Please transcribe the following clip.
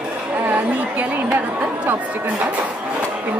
നീക്കിയാൽ ഇതിന്റെ അകത്ത് ചോപ്സ്റ്റിക് ഉണ്ട്. പിന്നെ.